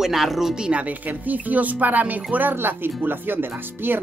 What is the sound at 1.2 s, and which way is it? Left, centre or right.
Speech, right.